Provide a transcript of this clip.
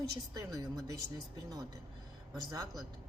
Частиною медичної спільноти. Ваш заклад.